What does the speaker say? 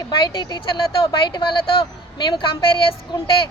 బయటి టీచర్లతో, బయటి వాళ్ళతో మేము కంపేర్ చేసుకుంటే.